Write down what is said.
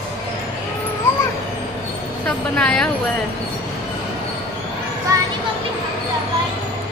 सब बनाया हुआ है।